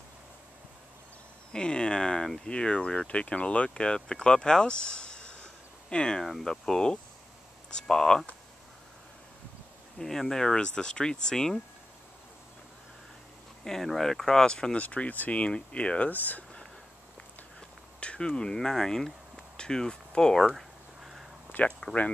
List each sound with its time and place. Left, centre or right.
1.5 s speech: centre
6.2 s speech: centre
9.9 s speech: centre
13.7 s speech: centre
14.8 s speech: left
16.1 s speech: left
18.0 s speech: left
20.5 s a sound: centre
21.8 s speech: left